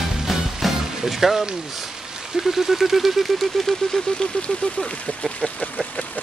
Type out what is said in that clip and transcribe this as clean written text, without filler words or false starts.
Here she comes.